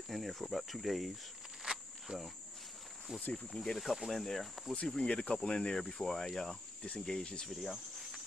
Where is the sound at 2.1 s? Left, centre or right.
Right.